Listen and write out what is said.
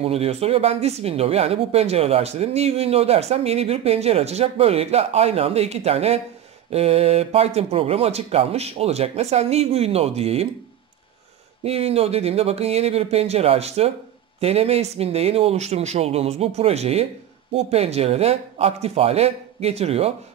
Bunu diyor soruyor. Ben this window, yani bu pencerede aç dedim. New window dersem yeni bir pencere açacak. Böylelikle aynı anda iki tane Python programı açık kalmış olacak. Mesela new window diyeyim. New window dediğimde bakın yeni bir pencere açtı. Deneme isminde yeni oluşturmuş olduğumuz bu projeyi bu pencerede aktif hale getiriyor.